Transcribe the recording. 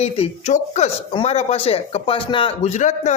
હતી. ચોક્કસ અમારા પાસે કપાસના ગુજરાતના.